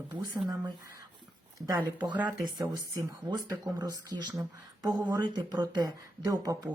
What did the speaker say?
Бусинами. Далі погратися ось цим хвостиком розкішним, поговорити про те, де у папуги.